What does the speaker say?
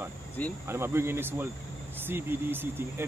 See? And dem a bring in this whole CBDC thing.